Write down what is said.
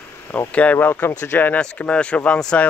Okay, welcome to J&S Commercial Van Sales.